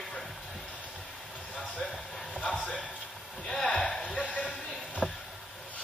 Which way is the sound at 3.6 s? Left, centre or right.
Left.